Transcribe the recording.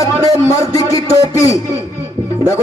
में मर्द की टोपी। देखो।